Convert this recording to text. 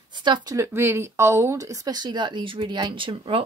Stuff to look really old, especially like these really ancient rocks.